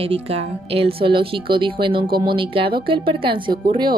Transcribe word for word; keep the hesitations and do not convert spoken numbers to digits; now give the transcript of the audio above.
Médica. El zoológico dijo en un comunicado que el percance ocurrió.